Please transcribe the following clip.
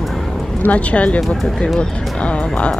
В начале вот этой вот.